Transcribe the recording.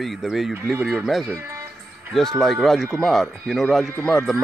The way you deliver your message. Just like Rajukumar. You know Rajukumar, the